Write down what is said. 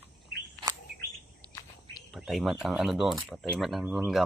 Patay man ang ano doon, patay man ang langgam.